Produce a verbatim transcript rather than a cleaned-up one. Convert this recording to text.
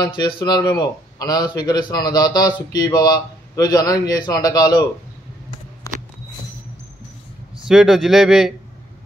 చేస్తున్నారు. మేము అన్నదానం స్వీకరిస్తున్నాం. అన్నదాత సుఖీ భవ. రోజు అన్నం చేసిన వంటకాలు స్వీటు జిలేబీ.